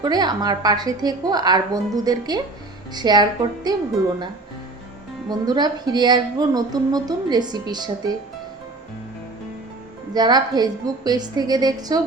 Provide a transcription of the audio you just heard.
করে আমার পাশে থেকো আর বন্ধুদেরকে শেয়ার করতে ভুলো না। বন্ধুরা, ফিরে আসবো নতুন নতুন রেসিপির সাথে। যারা ফেসবুক পেজ থেকে দেখছো,